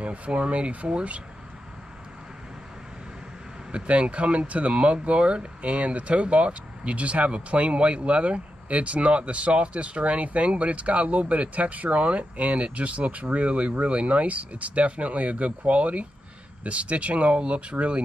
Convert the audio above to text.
Forum 84s. But then coming to the mudguard and the toe box, you just have a plain white leather. It's not the softest or anything, but it's got a little bit of texture on it, and it just looks really, really nice. It's definitely a good quality. The stitching all looks really